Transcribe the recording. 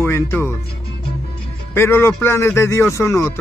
Juventud. Pero los planes de Dios son otros.